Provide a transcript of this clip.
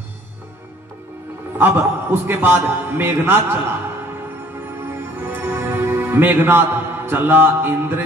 अब उसके बाद मेघनाथ चला, मेघनाथ चला इंद्र।